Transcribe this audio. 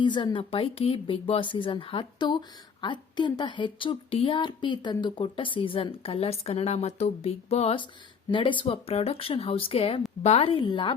ಸೀಸನ್ನ ಪೈಕಿ big boss season 10 ಅತ್ಯಂತ ಹೆಚ್ಚು ಟಿಆರ್ಪಿ ತಂದುಕೊಟ್ಟ ಸೀಸನ್. ಕಲರ್ಸ್ ಕನ್ನಡ ಮತ್ತು ಬಿಗ್ ಬಾಸ್ ನಡೆಸುವ ಪ್ರೊಡಕ್ಷನ್ ಹೌಸ್ಗೆ ಭಾರಿ ಲಾಭ.